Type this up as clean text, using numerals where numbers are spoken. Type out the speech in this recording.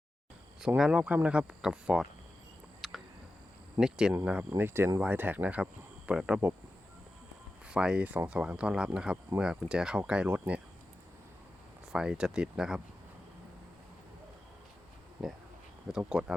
ส่งงานรอบค่ำนะครับกับ Ford Next Gen นะครับ Next Gen Wildtrak นะครับ เปิดระบบ ไฟส่องสว่างต้อนรับนะครับ เมื่อกุญแจเข้าใกล้รถเนี่ย ไฟจะติดนะครับ เนี่ยไม่ต้องกด